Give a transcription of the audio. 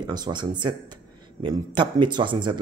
An 67. Men m t ap met 67.